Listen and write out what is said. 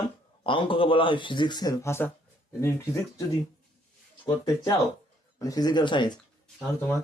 অঙ্ককে বলা হয় ফিজিক্সের ভাষা। যদি ফিজিক্স যদি করতে চাও, মানে ফিজিক্যাল সায়েন্স, তাহলে তোমাকে।